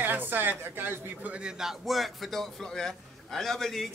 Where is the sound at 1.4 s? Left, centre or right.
Centre.